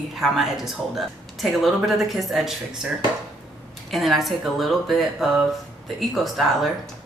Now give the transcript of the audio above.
How my edges hold up. Take a little bit of the Kiss Edge Fixer, and then I take a little bit of the Eco Styler.